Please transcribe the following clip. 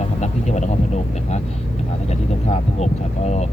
พำนักที่จังหวัดนครพนมนะคะหลังจากที่สงครามสงบค่ะก็